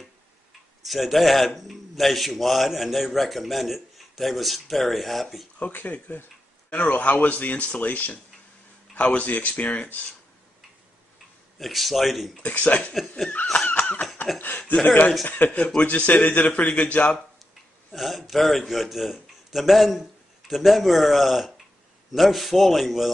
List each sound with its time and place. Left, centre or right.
0.8 s a man's voice: centre
5.6 s a man's voice: left
11.5 s a man's voice: centre
12.4 s speech: left
13.7 s laughter: left
14.7 s a man's voice: left
17.9 s a man's voice: centre